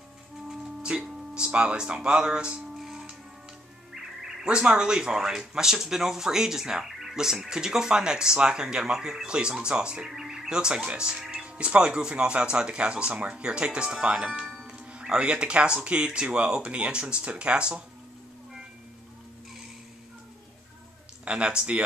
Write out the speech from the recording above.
See, spotlights don't bother us. Where's my relief already? My shift's been over for ages now. Listen, could you go find that slacker and get him up here? Please, I'm exhausted. He looks like this. He's probably goofing off outside the castle somewhere. Here, take this to find him. Alright, we get the castle key to open the entrance to the castle. And that's the